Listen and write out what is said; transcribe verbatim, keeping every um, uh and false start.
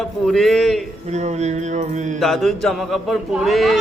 পরে, দাদুর জামা কাপড় পরে।